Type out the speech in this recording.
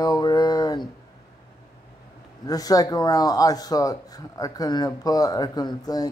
Over there, and the second round, I sucked. I couldn't have putt. I couldn't think.